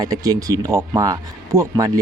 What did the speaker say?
ตะเกียงหินออกมา พวกมัน